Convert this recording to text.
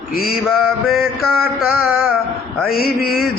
কিভাবে কাটা আইবি।